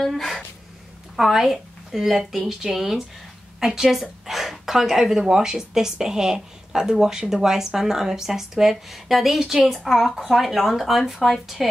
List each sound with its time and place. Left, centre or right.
0.0 s a woman's voice: centre